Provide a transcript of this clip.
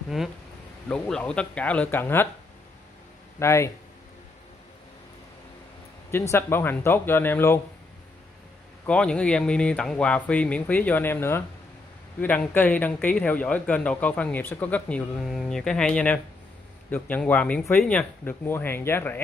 Ừ, đủ loại tất cả loại cần hết. Đây, chính sách bảo hành tốt cho anh em luôn. Có những cái game mini tặng quà free miễn phí cho anh em nữa. Cứ đăng ký theo dõi kênh Đầu Câu Phan Nghiệp sẽ có rất nhiều nhiều cái hay nha anh em. Được nhận quà miễn phí nha, được mua hàng giá rẻ.